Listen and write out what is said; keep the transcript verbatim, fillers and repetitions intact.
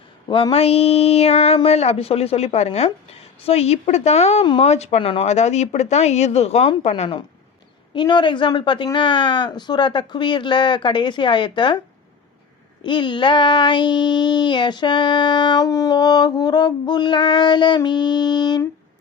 வமையாமல் அப்படி சொல்லி சொல்லி பாருங்கள். ஸோ இப்படி தான் மர்ஜ் பண்ணணும், அதாவது இப்படி தான் இத்காம் பண்ணணும். இன்னொரு எக்ஸாம்பிள் பார்த்தீங்கன்னா சூரா தக்வீரில் கடைசி ஆயத்தை இல்லா யஷா அல்லாஹு ரப்புல் ஆலமீன்.